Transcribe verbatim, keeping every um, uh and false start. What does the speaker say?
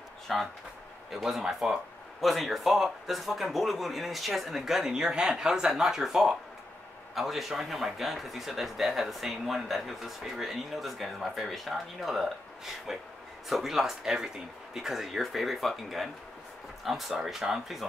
Sean, it wasn't my fault. Wasn't your fault. There's a fucking bullet wound in his chest and a gun in your hand. How is that not your fault? I was just showing him my gun because he said that his dad had the same one and that he was his favorite. And you know this gun is my favorite, Sean. You know that. Wait, so we lost everything because of your favorite fucking gun? I'm sorry, Sean. Please don't.